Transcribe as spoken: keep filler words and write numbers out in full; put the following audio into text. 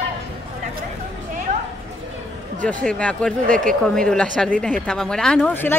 Yo sé, me acuerdo de que he comido las sardinas y estaban buenas. Ah, no, sí.